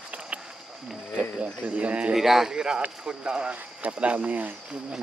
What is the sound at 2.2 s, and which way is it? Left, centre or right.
Speech, centre.